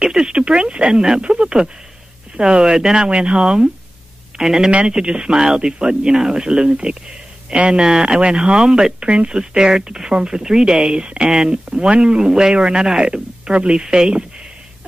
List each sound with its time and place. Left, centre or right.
0.0 s speech: centre
3.1 s speech: right
3.4 s speech: centre
4.6 s speech: right
7.8 s speech: centre
11.0 s speech: right